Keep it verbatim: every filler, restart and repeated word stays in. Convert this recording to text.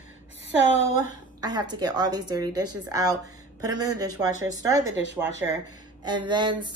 So I have to get all these dirty dishes out, put them in the dishwasher, start the dishwasher, and then